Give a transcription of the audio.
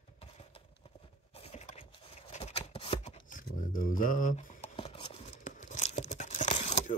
Slide those off.